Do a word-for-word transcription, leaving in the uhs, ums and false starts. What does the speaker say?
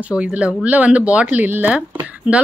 So இதில் உள்ளே வந்து பாட்டில் இல்லை, இருந்தாலும்.